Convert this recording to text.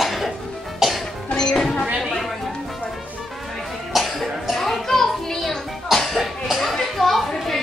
Honey, you're gonna have to Ready? Uncle man. Uncle.